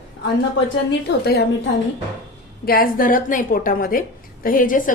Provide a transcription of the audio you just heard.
अन्न पचन नीट होतं ह्या मिठाने, गॅस धरत नाही पोटामध्ये. तर हे जे